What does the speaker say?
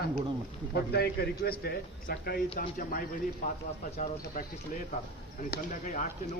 फक्त एक रिक्वेस्ट आहे, सकाळी इथं आमच्या माई बहिणी 5 वाजता, 4 वाजता प्रॅक्टिसला येतात आणि संध्याकाळी 8 ते 9.